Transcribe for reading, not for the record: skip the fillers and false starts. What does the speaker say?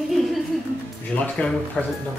Would you like to go in with present number